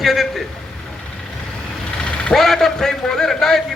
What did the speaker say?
எதிர்த்து போராட்டம் செய்யும் போது 2000.